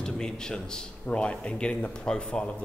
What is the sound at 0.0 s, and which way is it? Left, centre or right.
Speech, centre.